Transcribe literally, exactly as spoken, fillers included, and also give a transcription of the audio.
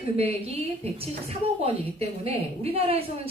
금액이 백칠십삼억 원이기 때문에 우리나라에서는.